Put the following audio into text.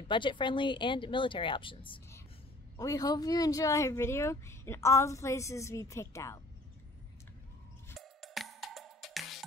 Budget-friendly and military options. We hope you enjoy our video and all the places we picked out.